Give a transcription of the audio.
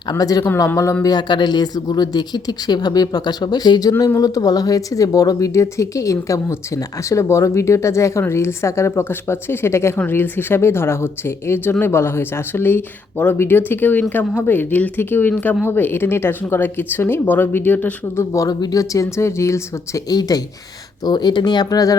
আমরা যেরকম লম্বা লম্বি আকারে লেসগুলো দেখি ঠিক সেভাবেই প্রকাশ পাবে। সেই জন্যই মূলত বলা হয়েছে যে বড় ভিডিও থেকে ইনকাম হচ্ছে না। আসলে বড় ভিডিওটা যে এখন রিলস আকারে প্রকাশ পাচ্ছে সেটাকে এখন রিলস হিসাবেই ধরা হচ্ছে, এর জন্যই বলা হয়েছে। আসলেই বড় ভিডিও থেকেও ইনকাম হবে, রিল থেকেও ইনকাম হবে, এটা নিয়ে টেনশন করার কিছু নেই। বড় ভিডিওটা শুধু বড় ভিডিও চেঞ্জ হয়ে রিলস হচ্ছে, এইটাই। তো এটা নিয়ে আপনারা যারা